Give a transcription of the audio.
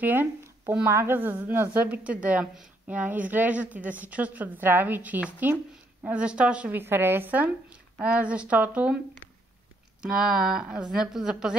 Помага на зъбите да изглеждат и да се чувстват здрави и чисти. Защо ще ви хареса? Защото запазете